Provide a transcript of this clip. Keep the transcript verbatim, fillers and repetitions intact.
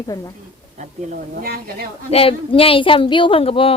เพิ่นว่า อันปีโลเนาะ แต่ใหญ่ซ้ำวิวเพิ่นก็บ่